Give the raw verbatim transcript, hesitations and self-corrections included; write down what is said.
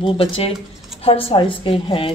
वो बच्चे हर साइज़ के हैं।